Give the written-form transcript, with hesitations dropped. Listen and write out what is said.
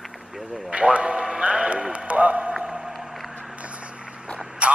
Yeah, they are.